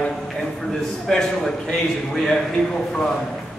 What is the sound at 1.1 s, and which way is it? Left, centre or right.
Speech, centre.